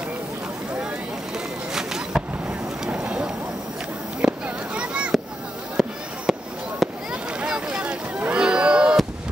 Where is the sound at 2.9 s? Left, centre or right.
Centre.